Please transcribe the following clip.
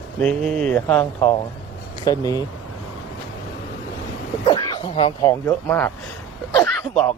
นี่ห้างทองเส้นนี้ ห้างทองเยอะมาก บอก